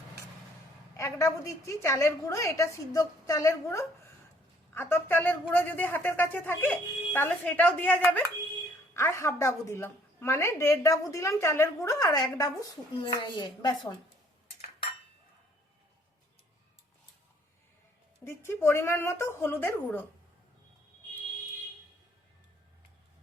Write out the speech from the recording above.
এক ডাবু দিচ্ছি চালের গুঁড়ো, এটা সিদ্ধ চালের গুঁড়ো। আতপ চালের গুঁড়ো যদি হাতের কাছে থাকে তাহলে সেটাও দেওয়া যাবে। আর হাফ ডাবু দিলাম, মানে 1.5 ডাবু দিলাম চালের গুঁড়ো আর এক ডাবু বেসন। দিচ্ছি পরিমাণ মতো হলুদের গুঁড়ো।